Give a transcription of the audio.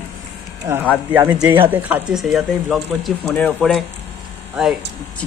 হাত দিয়ে আমি যেই হাতে খাচ্ছি সেই হাতেই ব্লগ করছি ফোনের ওপরে।